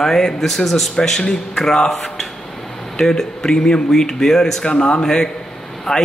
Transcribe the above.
This is a specially crafted premium wheat beer. इसका नाम है।